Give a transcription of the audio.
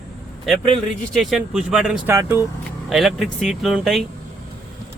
April registration, push button start, electric సీట్లు ఉంటాయి.